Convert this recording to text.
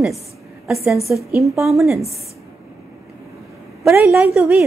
A sense of impermanence. But I like the way